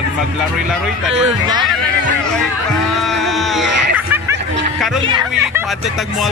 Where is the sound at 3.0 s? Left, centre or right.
Centre.